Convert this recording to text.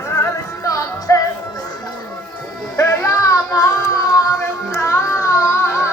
কাছে আমার প্রাণ।